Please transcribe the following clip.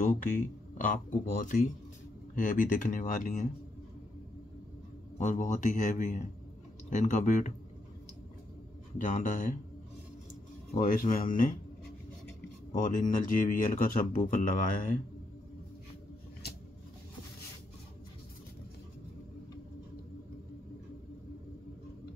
जो कि आपको बहुत ही हैवी दिखने वाली हैं और बहुत ही हैवी है। इनका वेट ज़्यादा है और इसमें हमने ओरिजिनल JBL का सब वूफर लगाया है।